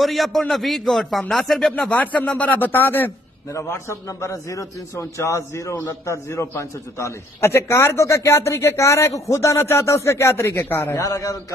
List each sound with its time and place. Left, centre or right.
0.0 s a man's voice: centre
1.9 s a man's voice: centre
3.5 s a man's voice: left
11.0 s a man's voice: left